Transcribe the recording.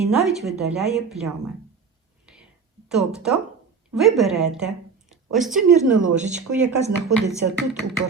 І навіть видаляє плями. Тобто ви берете ось цю мірну ложечку, яка знаходиться тут у